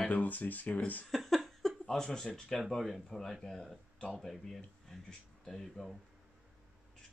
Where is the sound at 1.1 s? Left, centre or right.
Centre.